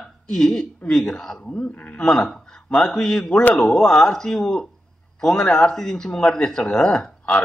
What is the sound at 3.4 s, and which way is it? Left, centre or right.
Speech, left.